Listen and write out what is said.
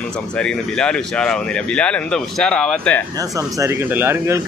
സംസാരിക്കുന്നു. ബിലാൽ ഉഷാറാവുന്നില്ല. ബിലാൽ എന്താ ഉഷാറാവാത്തെ? ഞാൻ സംസാരിക്കണ്ടല്ലോ, ആരും കേൾക്ക.